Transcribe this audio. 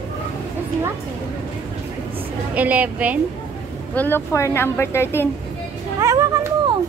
There's nothing. 11. We'll look for number 13. Ay, hawakan mo.